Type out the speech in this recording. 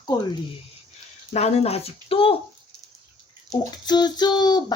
막걸리. 나는 아직도 옥수수.